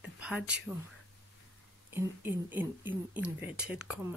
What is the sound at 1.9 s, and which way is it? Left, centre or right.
Speech, centre.